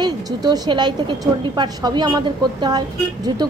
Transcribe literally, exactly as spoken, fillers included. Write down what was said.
জুতো সেলাই থেকে চণ্ডীপাঠ সবই আমাদের করতে হয়। জুতো।